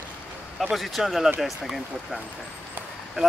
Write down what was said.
La posizione della testa che è importante.